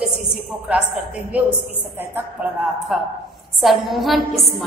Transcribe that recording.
शीशे को क्रॉस करते हुए उसकी सतह तक पड़ रहा था। Sir Mohan.